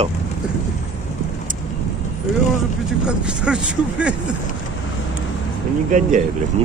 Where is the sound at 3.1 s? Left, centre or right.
Centre.